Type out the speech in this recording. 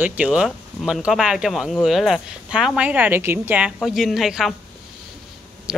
Chữa mình có bao cho mọi người là tháo máy ra để kiểm tra có zin hay không.